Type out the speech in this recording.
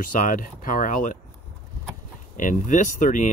Side power outlet. And this 30